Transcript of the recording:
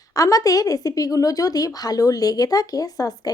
আমাদের রেসিপিগুলো যদি ভালো লেগে থাকে সাবস্ক্রাইব।